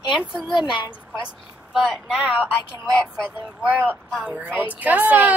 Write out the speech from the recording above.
And for the men's, of course. But now I can wear it for the World, for USA.